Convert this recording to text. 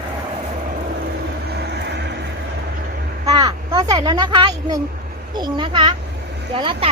ค่ะ ก็เสร็จแล้วนะคะ อีกหนึ่งกิ่งนะคะ เดี๋ยวเราตัด